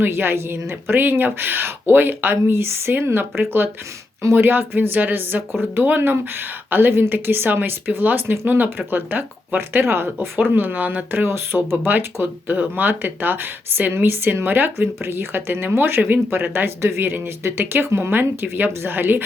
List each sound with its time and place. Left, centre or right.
0.0 s speech: right
11.9 s speech: right